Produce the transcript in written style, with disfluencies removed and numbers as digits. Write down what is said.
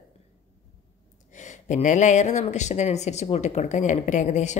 പിന്നെ ലെയർ നമുക്ക് ഇഷ്ടത്തിനനുസരിച്ച് കൂട്ടിക്കൊടുക്കാം. ഞാനിപ്പോൾ ഏകദേശം